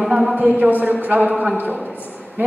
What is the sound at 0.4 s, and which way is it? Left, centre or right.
Speech, right.